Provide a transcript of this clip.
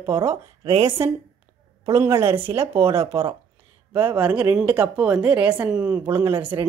போகிறோம். ரேஷன் புழுங்கல் அரிசியில் போட போகிறோம். இப்போ பாருங்க, 2 கப்பு வந்து ரேஷன் புழுங்கல் அரிசி.